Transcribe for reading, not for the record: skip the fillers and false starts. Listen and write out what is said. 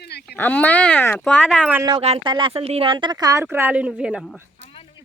అమ్మా పోదామన్నావు కానీ తల్లి, అసలు దీని అంతటా కారుకు రాలి నువ్వేనమ్మా.